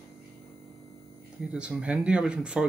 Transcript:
Geht jetzt vom Handy, habe ich mit